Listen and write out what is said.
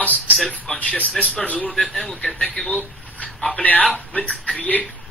Self consciousness पर जोर देते हैं। वो कहते हैं कि वो अपने आप विथ क्रिएट।